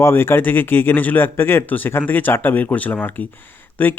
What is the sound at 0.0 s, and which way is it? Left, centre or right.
Speech, left.